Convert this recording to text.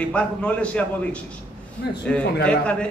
Υπάρχουν όλες οι αποδείξεις. Ναι, σύμφωνοι, αλλά...